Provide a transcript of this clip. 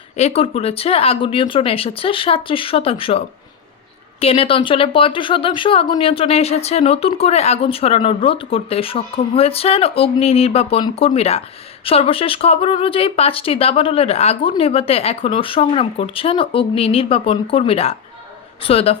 Acre পুড়েছে, আগুন নিয়ন্ত্রণে এসেছে 37%। কেনেত অঞ্চলে 35% আগুন নিয়ন্ত্রণে এসেছে। নতুন করে আগুন ছড়ানোর রোধ করতে সক্ষম হয়েছেন অগ্নি নির্বাপন কর্মীরা। সর্বশেষ খবর অনুযায়ী 5টি দাবানলের আগুন নেভাতে এখনও সংগ্রাম করছেন অগ্নি নির্বাপন কর্মীরা। সৈয়দা।